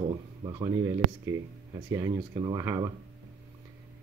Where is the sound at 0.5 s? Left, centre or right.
Centre.